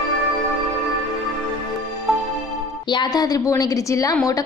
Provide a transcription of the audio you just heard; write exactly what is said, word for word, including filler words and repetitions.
యాదాద్రి భువనగిరి జిల్లా మోట.